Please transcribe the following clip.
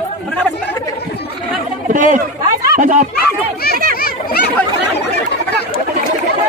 Times up.